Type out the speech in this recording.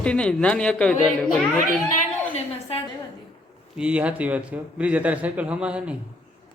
મોટી નહીં, નાની અકાવી તો હાલે, પછી મોટી. નાનું ને એમાં સાદ રહેવા દ્યો. એ સાચી વાત છે. બ્રિજ, તારે સાયકલ હમા છે નહીં.